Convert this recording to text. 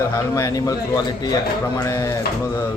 હાલમાં animal ક્રુઆલિટી act પ્રમાણે ગુનો.